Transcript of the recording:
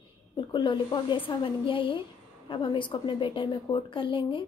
बिल्कुल लॉलीपॉप जैसा बन गया ये। अब हम इसको अपने बैटर में कोट कर लेंगे।